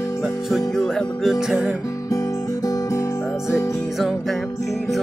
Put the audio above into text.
I'm sure you'll have a good time. I said, ease on down, ease.